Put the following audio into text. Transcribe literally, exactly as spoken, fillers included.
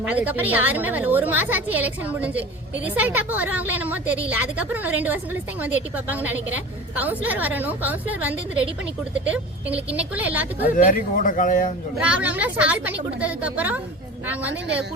அதுக்கப்புறம் யாருமே வரல. ஒரு மாசம் ஆச்சு எலெக்ஷன் முடிஞ்சு. ரிசல்ட் அப்போ வருவாங்களோ என்னமோ தெரியல. அதுக்கப்புறம் இன்னும் ரெண்டு வருஷம் கழிச்சு தான் இங்க வந்து எட்டி பார்ப்பாங்கன்னு நினைக்கிறேன். கவுன்சிலர் வரணும். கவுன்சிலர் வந்து இந்த ரெடி பண்ணி கொடுத்துட்டு எங்களுக்கு இன்னைக்குள்ள எல்லாத்துக்கும் ப்ராப்ளம்லாம் சால்வ் பண்ணி கொடுத்ததுக்கு அப்புறம் நாங்க வந்து இந்த.